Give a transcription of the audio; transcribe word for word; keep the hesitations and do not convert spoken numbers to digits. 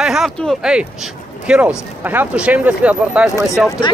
I have to, hey, heroes, I have to shamelessly advertise myself to.